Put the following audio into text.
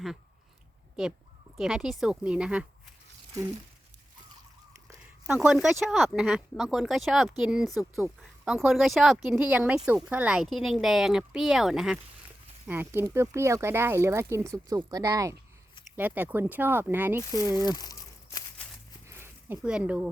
เก็บให้ที่สุกนี่นะคะ บางคนก็ชอบนะคะบางคนก็ชอบกินสุกๆ บางคนก็ชอบกินที่ยังไม่สุกเท่าไหร่ที่แดงๆเปรี้ยวนะคะ กินเปรี้ยวๆก็ได้ หรือว่ากินสุกๆก็ได้ แล้วแต่คนชอบนะนี่คือ ให้เพื่อนดู